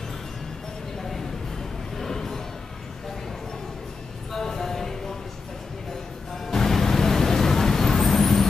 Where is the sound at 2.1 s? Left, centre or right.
Centre.